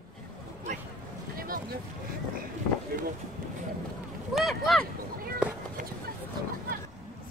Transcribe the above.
Ouais.